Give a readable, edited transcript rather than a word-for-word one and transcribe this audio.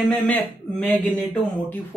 MMF, magnetomotive.